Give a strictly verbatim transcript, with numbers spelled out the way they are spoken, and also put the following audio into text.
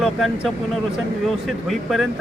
लोकांचं पुनर्वसन व्यवस्थित होईपर्यंत.